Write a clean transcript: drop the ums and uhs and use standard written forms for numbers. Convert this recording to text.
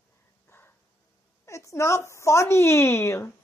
It's not funny.